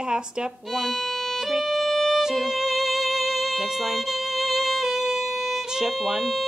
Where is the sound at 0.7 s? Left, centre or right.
Centre.